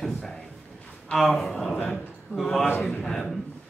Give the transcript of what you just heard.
To say, Our Father, who art in heaven,